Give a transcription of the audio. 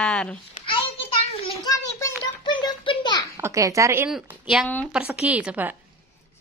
Ayo kita mencari bentuk-bentuk benda. Oke, cariin yang persegi coba.